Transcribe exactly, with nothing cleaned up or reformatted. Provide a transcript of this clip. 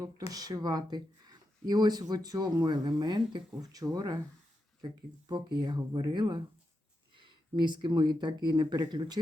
Тобто зшивати. І ось в цьому елементику вчора, так, поки я говорила, мізки мої так і не переключили.